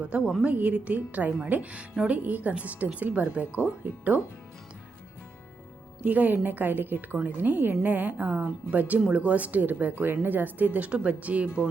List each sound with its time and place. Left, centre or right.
0.0 s a woman's voice: centre
6.1 s a woman's voice: right